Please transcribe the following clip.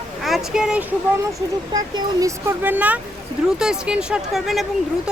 আজকের এই সুবর্ণ সুযোগটা কেউ মিস করবেন না, দ্রুত স্ক্রিনশট করবেন এবং দ্রুত।